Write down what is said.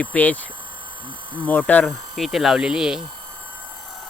Page motor इथे लावलेली आहे.